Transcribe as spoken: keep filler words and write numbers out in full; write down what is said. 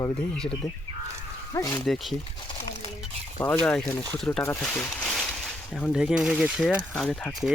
ভাবি দেখি সেটা দে, আমি দেখি পাওয়া যায়। এখানে খুচরো টাকা থাকে, এখন ঢেকে মেখে গেছে, আগে থাকে।